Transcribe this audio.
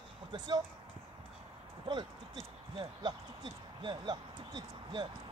Protection. Et prends-le. Tic, tic, viens là. Tic, tic, viens là. Tic, tic, viens.